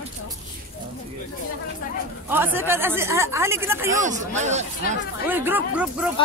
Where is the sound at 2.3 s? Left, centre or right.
Centre.